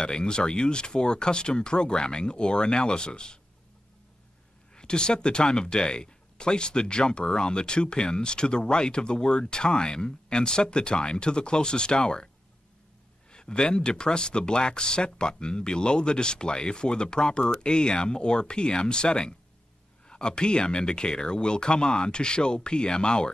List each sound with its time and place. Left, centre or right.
0.0 s speech: left
4.7 s speech: left
13.3 s speech: left